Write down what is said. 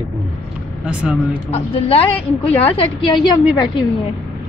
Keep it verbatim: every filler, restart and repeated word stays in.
अस्सलाम वालेकुम। अब्दुल्ला है, इनको यहाँ सेट किया, ये अम्मी बैठी हुई हैं।